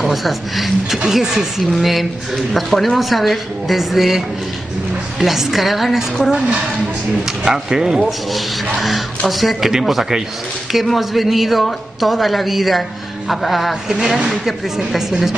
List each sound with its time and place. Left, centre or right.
0.0 s speech: centre
1.1 s speech: centre
1.6 s speech: centre
5.2 s speech: centre
7.4 s speech: centre
8.0 s speech: centre